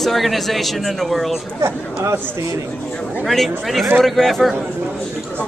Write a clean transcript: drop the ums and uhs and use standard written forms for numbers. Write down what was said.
Organization in the world. Outstanding. Ready, photographer?